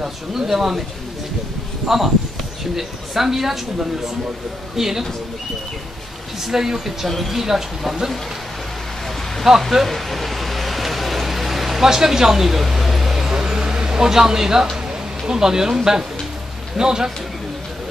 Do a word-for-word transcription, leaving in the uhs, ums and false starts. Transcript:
Popülasyonunun devam ettirilmesi. Ama şimdi sen bir ilaç kullanıyorsun. Diyelim Psilayı yok edeceğim gibi bir ilaç kullandın. Kalktı. Başka bir canlıyı da öldürdü. O canlıyı da kullanıyorum ben. Ne olacak?